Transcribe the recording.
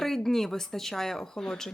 3 дні вистачає охолодження.